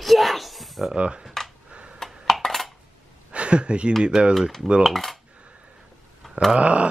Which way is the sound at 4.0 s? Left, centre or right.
Centre.